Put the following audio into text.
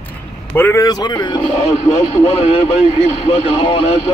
But it is what it is. That's the one that everybody keeps fucking hauling ass.